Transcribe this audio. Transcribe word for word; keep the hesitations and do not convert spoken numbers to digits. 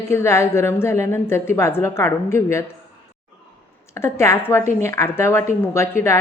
देखील डाळ गरम झाल्यानंतर ती बाजूला काढून घेऊयात. आता त्याच वाटीने अर्धा वाटी मुगाची डाळ.